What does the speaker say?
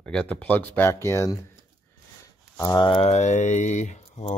I got the plugs back in.